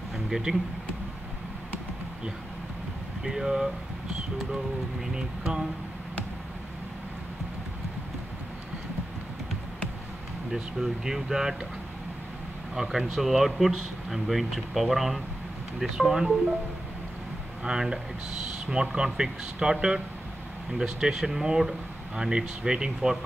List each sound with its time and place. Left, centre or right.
0.3 s speech: centre
3.3 s speech: centre
10.5 s speech: centre
12.7 s speech: centre
17.6 s speech: centre